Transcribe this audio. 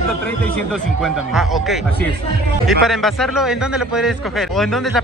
130 y 150, amigo. Ah, ok. Así es. Y para envasarlo, ¿en dónde lo podría escoger? ¿O en dónde es la